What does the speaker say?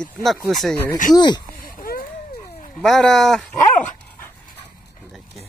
कितना खुश है ये। उई! बारह। देखिए।